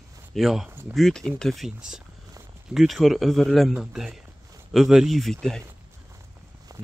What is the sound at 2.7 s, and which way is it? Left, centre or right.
Speech, centre.